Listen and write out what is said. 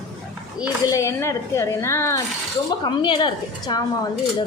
இதில் என்ன இருக்குது அப்படின்னா ரொம்ப கம்மியாக தான் இருக்குது சாமான் வந்து இதில்.